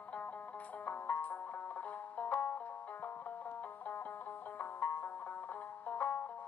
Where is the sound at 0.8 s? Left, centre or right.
Left.